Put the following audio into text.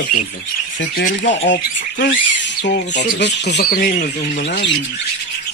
O'zi? Chet elga olib chiqish, to'g'risi, biz qiziqmaymiz u bilan.